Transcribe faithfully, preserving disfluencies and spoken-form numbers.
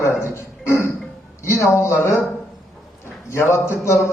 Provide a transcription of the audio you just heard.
Verdik. Yine onları yarattıklarımız.